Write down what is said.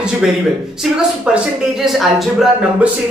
Very well. See, because percentages, algebra, number series.